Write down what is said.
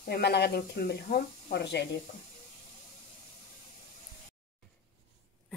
المهم أنا غادي نكملهم ونرجع لكم.